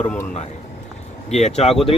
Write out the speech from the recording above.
म्हणून आहे. की याच्या अगोदर.